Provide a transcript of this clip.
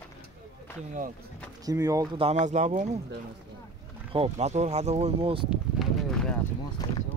2006. 2006 Damazlar bormi? Damaslar. Xo'p, motor, ходовой, мост. Yaxshi, мост.